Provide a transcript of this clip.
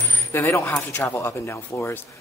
Then they don't have to travel up and down floors.